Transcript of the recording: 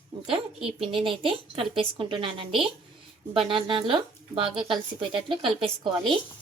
ఇంకా ఈ పిండిని అయితే కలిపేసుకుంటున్నానండి. బనానాలో బాగా కలిసిపోయేటట్లు కలిపేసుకోవాలి.